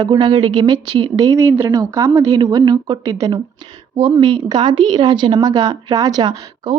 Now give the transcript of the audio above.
ಗುಣಗಳಿಗೆ ಮೆಚ್ಚಿ ದೇವೇಂದ್ರನು ಕಾಮಧೇನುವನ್ನು ಕೊಟ್ಟಿದ್ದನು. ಒಮ್ಮೆ ಗಾಧಿ ರಾಜನ ಮಗ ರಾಜ.